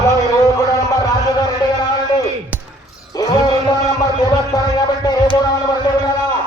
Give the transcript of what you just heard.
21వ నంబర్ రాజు గారు రెడీగా రావాలండి. 22వ నంబర్ దేవస్థానం కాబట్టి 23వ నంబర్ రెడీగా ఉండాలా?